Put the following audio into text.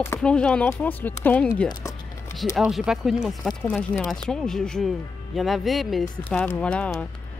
Pour plonger en enfance, le Tang. Alors j'ai pas connu, moi c'est pas trop ma génération. Il y en avait, mais c'est pas, voilà.